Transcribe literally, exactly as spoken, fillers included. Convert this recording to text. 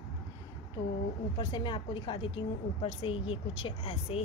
तो ऊपर से मैं आपको दिखा देती हूँ, ऊपर से ये कुछ ऐसे।